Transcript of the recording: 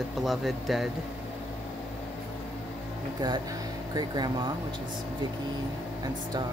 Beloved dead. We've got Great Grandma, which is Vicky and Star.